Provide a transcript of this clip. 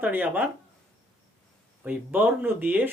তাড়াতাড়ি আবার ওই বর্ণ দিয়ে।